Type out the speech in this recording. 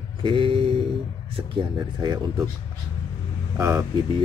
Oke, sekian dari saya untuk video.